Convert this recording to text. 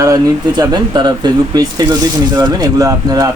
যারা নিতে চাবেন তারা ফেসবুক পেজ থেকেও দেখে নিতে পারবেন। এগুলো আপনারা।